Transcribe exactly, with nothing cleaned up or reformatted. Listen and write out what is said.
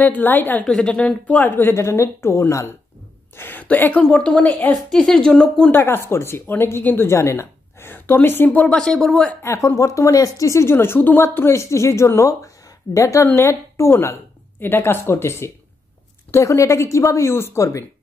Light, আরেকটা হচ্ছে ডেটানেট pro, আরেকটা হচ্ছে ডেটানেট টোনাল। তো এখন বর্তমানে এসটিসির জন্য কোনটা কাজ করছে অনেকেই কিন্তু জানে না। তো আমি সিম্পল ভাষায় বলবো, এখন বর্তমানে এসটিসির জন্য, শুধুমাত্র এসটিসির জন্য ডেটানেট টোনাল এটা কাজ করতেছে। তো এখন এটাকে কিভাবে ইউজ করবেন?